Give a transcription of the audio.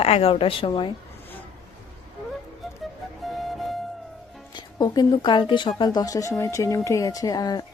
11টার সময়। ও কিন্তু কালকে সকাল 10টার সময় ট্রেনে উঠে গেছে, আর